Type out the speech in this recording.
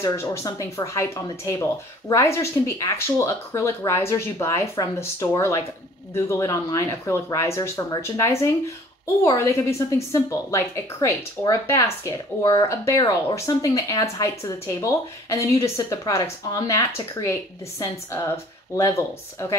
Or something for height on the table. Risers can be actual acrylic risers you buy from the store, like Google it online, acrylic risers for merchandising, or they can be something simple like a crate or a basket or a barrel or something that adds height to the table. And then you just sit the products on that to create the sense of levels, okay?